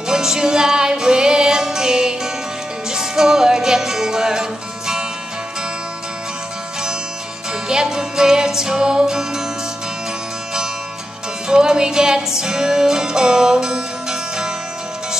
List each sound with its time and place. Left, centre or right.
0.1 s music: centre
7.6 s music: centre
11.4 s music: centre